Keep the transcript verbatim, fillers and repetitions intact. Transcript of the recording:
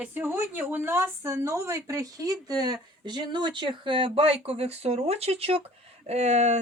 Сьогодні у нас новий прихід е, жіночих е, байкових сорочечок. Е,